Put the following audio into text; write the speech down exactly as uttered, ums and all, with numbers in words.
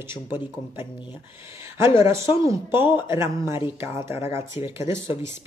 Un po' di compagnia. Allora, sono un po' rammaricata, ragazzi, perché adesso vi spiego.